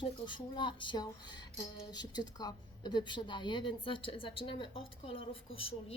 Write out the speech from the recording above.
Koszula się szybciutko wyprzedaje, więc zaczynamy od kolorów koszuli.